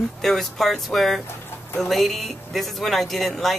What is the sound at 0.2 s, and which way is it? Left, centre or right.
Speech, centre.